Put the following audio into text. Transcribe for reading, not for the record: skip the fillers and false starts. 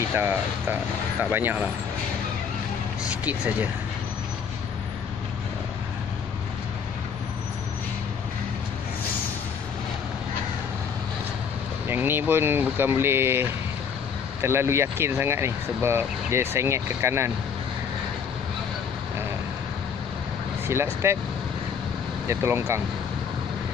Tak banyak lah, sikit saja. Yang ni pun bukan boleh terlalu yakin sangat ni sebab dia senget ke kanan. Silap step, jatuh longkang.